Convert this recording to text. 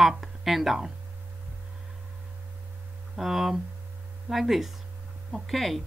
Up and down. Like this. Okay.